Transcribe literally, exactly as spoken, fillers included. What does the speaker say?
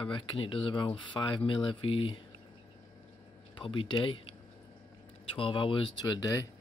I reckon it does around five mil every probably day, twelve hours to a day.